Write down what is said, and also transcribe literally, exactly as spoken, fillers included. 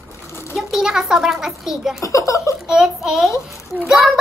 Yung pinaka sobrang astig. It's a gumbo!